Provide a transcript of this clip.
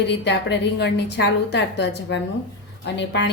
રીતે આપણે રીંગણની છાલ ઉતારતા જવાનું અને પાણી.